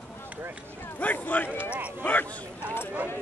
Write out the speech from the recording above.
Right flank, march!